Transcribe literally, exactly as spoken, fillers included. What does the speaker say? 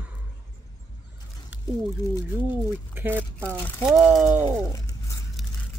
Uy, uy, uy, qué pajo.